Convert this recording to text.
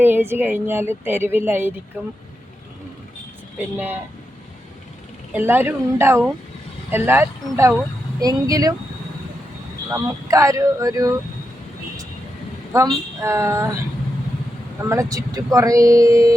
Age കഴിഞ്ഞാൽ തെരുവിലായിരിക്കും. പിന്നെ എല്ലാവരും ഉണ്ടാവും, എല്ലാവരും ഉണ്ടാവും. എങ്കിലും നമുക്കാരും ഒരു ഇപ്പം നമ്മളെ ചുറ്റും കുറേ.